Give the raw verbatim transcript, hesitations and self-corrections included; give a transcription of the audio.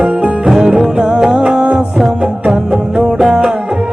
కరుణా సంపన్నుడా.